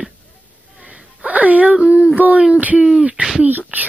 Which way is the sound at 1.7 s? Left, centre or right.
Right.